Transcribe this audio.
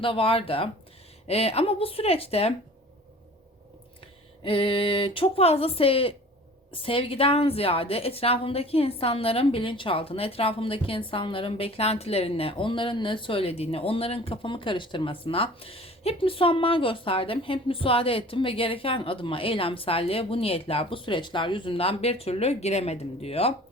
Vardı. Ama bu süreçte çok fazla sevgiden ziyade etrafımdaki insanların bilinçaltına, etrafımdaki insanların beklentilerine, onların ne söylediğine, onların kafamı karıştırmasına hep müsamaha gösterdim, hep müsaade ettim ve gereken adıma, eylemselliğe bu niyetler, bu süreçler yüzünden bir türlü giremedim diyor.